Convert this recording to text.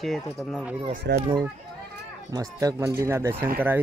છે તો તમને વીર વછરાજનું મસ્તક મંદિરના દર્શન કરાવી.